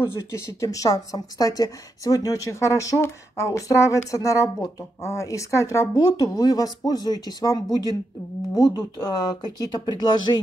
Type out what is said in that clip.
Пользуйтесь этим шансом. Кстати, сегодня очень хорошо устраиваться на работу. Искать работу, вы воспользуетесь, вам будут какие-то предложения.